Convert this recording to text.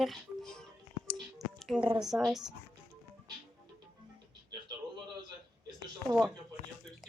Грозась. Для второго раза я смешал Во. Все компоненты.